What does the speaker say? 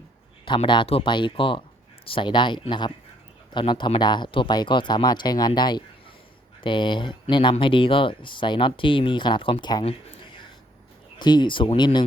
ธรรมดาทั่วไปก็ใส่ได้นะครับ เอาน็อตธรรมดาทั่วไปก็สามารถใช้งานได้ แต่แนะนำให้ดีก็ใส่น็อตที่มีขนาดความแข็ง ที่สูงนิดนึง